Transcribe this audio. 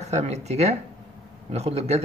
أكثر من اتجاه وناخد له الجذر.